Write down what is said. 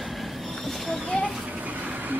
이쪽에.